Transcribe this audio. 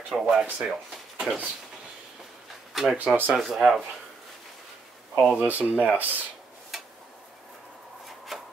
To a wax seal, because it makes no sense to have all this mess.